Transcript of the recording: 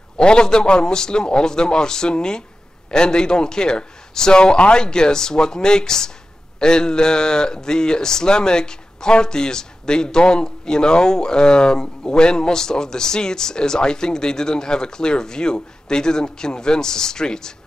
All of them are Muslim, all of them are Sunni, and they don't care. So I guess what makes the Islamic parties, they don't, win most of the seats is I think they didn't have a clear view. They didn't convince the street.